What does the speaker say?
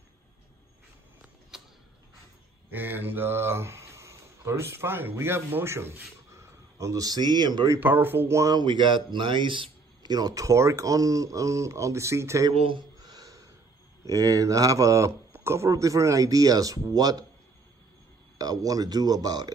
And but it's fine. We have motion on the Z and very powerful one. We got nice, torque on the Z table. And I have a couple of different ideas what I want to do about it.